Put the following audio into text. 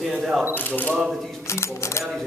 Stands out is the love that these people that have these.